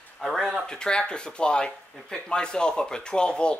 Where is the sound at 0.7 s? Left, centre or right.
Centre.